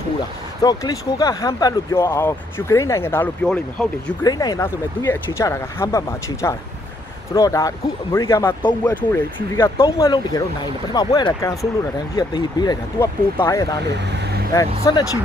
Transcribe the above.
ထိုးတာ။ဆိုတော့ Klitschko ကဟမ်ဘတ်လို့ပြောအောင်ယူကရိန်းနိုင်ငံသားလို့ပြောလိမ့်မယ်။ဟုတ်တယ်ယူကရိန်းနိုင်ငံသားဆိုမဲ့သူ့ရဲ့အခြေချတာကဟမ်ဘတ်မှာအခြေချတာ။ဆိုတော့ဒါအခုအမေရိကန်မှာ၃ပွဲထိုးတယ်။ Fury က၃ပွဲလုံးတကယ်တော့နိုင်တယ်။ပထမပွဲကကန်ဆိုးလို့တာတန်ကြီးကတေးပေးလိုက်တာ။ သူကပိုသားရဲ့သားနဲ့အဲ12ချီ။